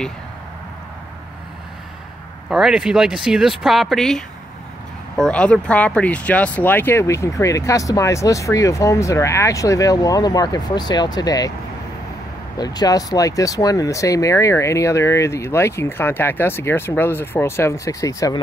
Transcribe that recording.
All right, if you'd like to see this property or other properties just like it, we can create a customized list for you of homes that are actually available on the market for sale today. They're just like this one in the same area or any other area that you'd like. You can contact us at Garrison Brothers at 407-687.